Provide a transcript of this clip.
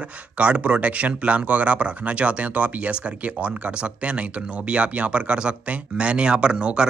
Card protection plan को अगर आप रखना चाहते हैं तो आप येस करके ऑन कर सकते हैं, नहीं तो नो भी आप यहाँ पर कर सकते हैं। मैंने यहाँ पर नो कर